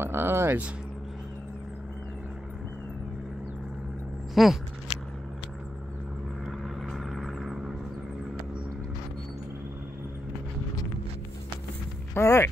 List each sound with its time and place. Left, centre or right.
0.0 s speech: right
4.4 s speech: centre
6.4 s vehicle: centre
12.1 s speech: left